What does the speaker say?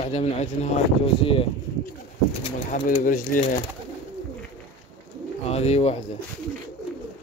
واحدة من عندنا هاي الجوزية ام الحبل برجليها، هذه واحدة.